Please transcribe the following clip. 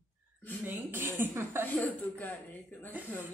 Nem queima. Eu tô careca na câmera.